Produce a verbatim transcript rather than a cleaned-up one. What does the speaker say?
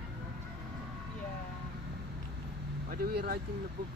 Yeah. What do we write in the book?